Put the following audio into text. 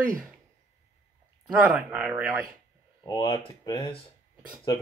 I don't know, really. All Arctic bears?